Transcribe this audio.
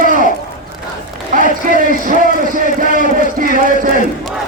আজকের এই সমাবেশে যারা উপস্থিত হয়েছেন।